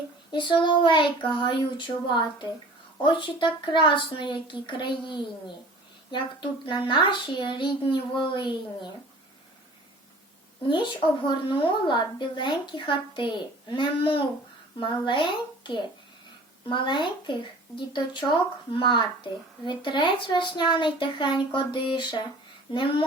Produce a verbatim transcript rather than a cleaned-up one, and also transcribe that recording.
І соловейка гаю чувати, очі так красно, якій країні, як тут на нашій рідній Волині. Ніч обгорнула біленькі хати, немов маленькі, маленьких діточок мати. Вітрець весняний тихенько дише, немов.